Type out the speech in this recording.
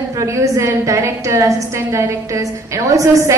Producer, director, assistant directors and also.